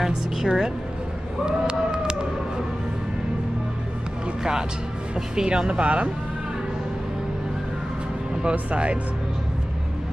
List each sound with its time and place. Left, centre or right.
0.0 s a woman's voice: centre
1.4 s a sound: right
4.4 s speech: centre
8.5 s speech: right